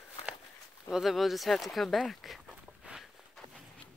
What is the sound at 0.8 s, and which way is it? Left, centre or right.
Speech, centre.